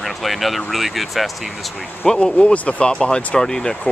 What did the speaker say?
We're going to play another really good, fast team this week. What was the thought behind starting at